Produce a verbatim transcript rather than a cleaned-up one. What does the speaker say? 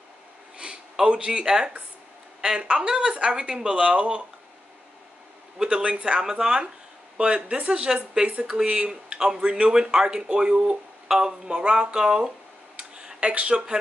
O G X. And I'm gonna list everything below with the link to Amazon. But this is just basically um, renewing argan oil of Morocco, extra